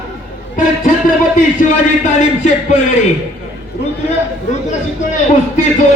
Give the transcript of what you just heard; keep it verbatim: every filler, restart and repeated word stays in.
तर छत्रपती शिवाजी तालीम शेटफळगडे. रुद्र रुद्र शितोळे. कुस्ती.